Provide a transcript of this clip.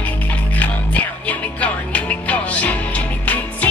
Calm down ยังไม่ก่อนยังไม่ก่อน ฉันจะไม่ผิด